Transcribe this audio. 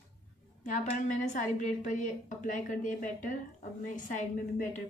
यहाँ पर मैंने सारी ब्रेड पर ये अप्लाई कर दिया बैटर। अब मैं इस साइड में भी बैटर।